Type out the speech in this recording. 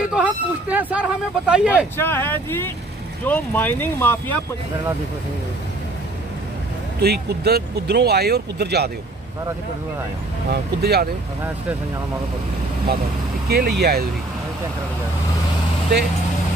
तो हम पूछते हैं सर, हमें बताइए। अच्छा है जी, जो माइनिंग माफिया। मेरा नाम दीपक सिंह है। तुसीं कुद्धरों आए और कुद्धर जा दे ओ? सर, असीं कठुआ आए आं। हां, कुद्धर जा दे ओ? असें स्टेशन जाना माधोपुर। माधोपुर। ते केह् लेइयै आए तुसीं? असीं टैंकर लेइयै आए। ते।